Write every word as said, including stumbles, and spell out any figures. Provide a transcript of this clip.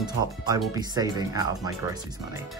On top, I will be saving out of my groceries money.